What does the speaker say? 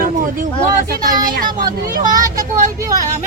મોદી ઊભો રહેશે. મોદી ના મોદી હોય કે કોઈ બી હોય, અમે.